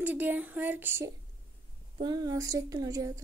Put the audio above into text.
Diyen her kişi bunu Nasrettin Hoca.